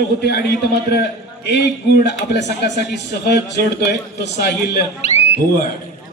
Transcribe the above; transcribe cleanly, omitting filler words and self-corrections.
होते आणि इथं मात्र एक गुण आपल्या संघासाठी सहज जोडतोय तो साहिल भुवड.